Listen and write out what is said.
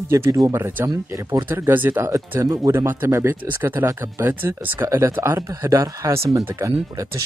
የቪዲዮ መረጃም የሪፖርተር ጋዜጣ እትም ወደ ማተሚያ ቤት እስከተላከበት እስከ ዕለት አርብ ህዳር 28 ቀን።